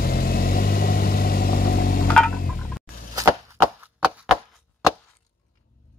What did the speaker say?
(no speech)